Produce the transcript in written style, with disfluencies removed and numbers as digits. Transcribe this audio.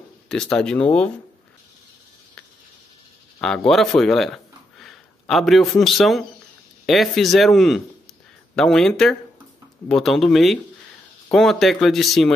Testar de novo. Agora foi, galera. Abriu função F01. Dá um Enter, botão do meio. Com a tecla de cima.